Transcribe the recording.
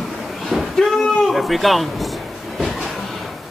Referee counts.